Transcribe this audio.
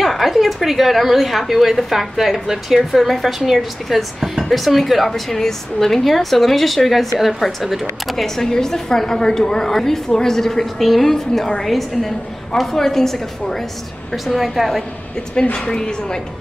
Yeah, I think it's pretty good. I'm really happy with the fact that I've lived here for my freshman year just because there's so many good opportunities living here. So let me just show you guys the other parts of the dorm. Okay, so here's the front of our door. Every floor has a different theme from the RAs, and then our floor I think is like a forest or something like that. Like it's been trees and like